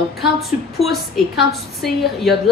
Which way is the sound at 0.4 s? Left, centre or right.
Centre.